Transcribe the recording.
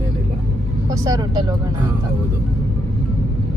ಏನಿಲ್ಲ. ಹೊಸ ರೂಟಲ್ಲಿ ಹೋಗೋಣ ಅಂತ. ಹೌದು.